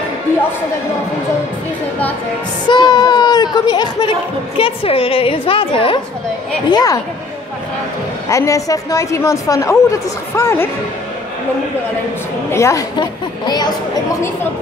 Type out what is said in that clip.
Die afstand heb ik nog om zo te vliegen in het water. Zo, dan kom je echt met een ketser in het water, hè? Ja, dat is wel leuk. Ja. Ik heb het heel vaak gedaan. En zegt nooit iemand van, oh, dat is gevaarlijk? Mijn moeder alleen misschien. Nee. Ja. Nee, ik mag niet van een